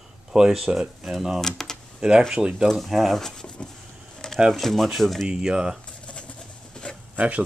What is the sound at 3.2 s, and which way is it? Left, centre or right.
Speech, centre.